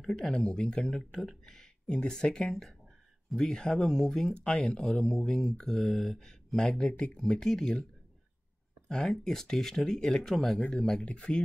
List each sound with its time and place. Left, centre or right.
0.1 s speech: centre
8.8 s speech: centre